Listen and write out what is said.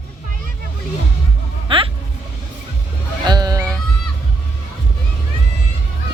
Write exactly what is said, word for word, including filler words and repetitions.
ฮะ เออ